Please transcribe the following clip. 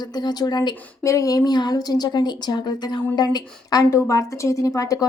జాగ్రత్తగా చూడండి, మీరు ఏమీ ఆలోచించకండి, జాగ్రత్తగా ఉండండి అంటూ భర్త చేతిని పట్టుకొని.